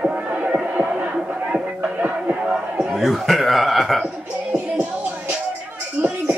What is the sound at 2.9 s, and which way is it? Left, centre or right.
Chuckle, centre.